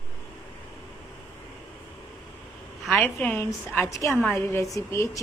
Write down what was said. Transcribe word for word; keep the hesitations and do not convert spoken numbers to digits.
Hi friends, आज की हमारी रेसिपी है।